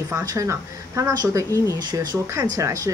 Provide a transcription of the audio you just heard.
发称啊，他那时候的因明学说看起来是。